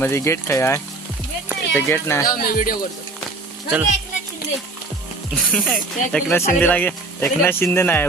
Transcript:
मध्ये गेट काय आहे? इथे गेट नाही. मी व्हिडिओ करतो. चल, एकनाथ शिंदे लागे, एकनाथ शिंदे नाही.